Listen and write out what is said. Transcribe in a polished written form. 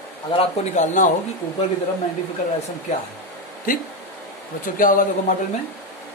अगर आपको निकालना हो कि ऊपर की तरफ magnetic field का डायरेक्शन क्या है, ठीक बच्चों, क्या होगा देखो मॉडल में।